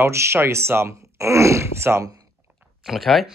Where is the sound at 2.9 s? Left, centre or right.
Centre.